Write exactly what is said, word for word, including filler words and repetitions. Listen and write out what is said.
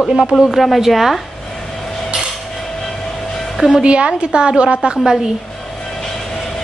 lima puluh gram aja. Kemudian kita aduk rata kembali.